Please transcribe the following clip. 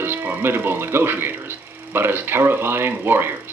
As formidable negotiators, but as terrifying warriors.